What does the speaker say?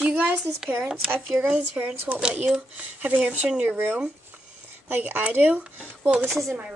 You guys' parents, if your guys' parents won't let you have your hamster in your room, like I do, well, this is in my